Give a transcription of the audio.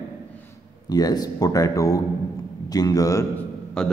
Yes, potato, ginger, other.